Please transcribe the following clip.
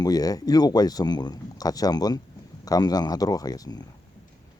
일곱 가지 선물 같이 한번 감상하도록 하겠습니다.